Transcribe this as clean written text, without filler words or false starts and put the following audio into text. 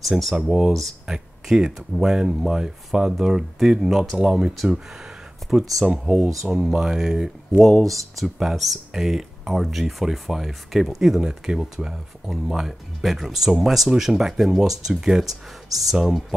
Since I was a kid, when my father did not allow me to put some holes on my walls to pass a RJ45 cable, Ethernet cable, to have on my bedroom. So my solution back then was to get some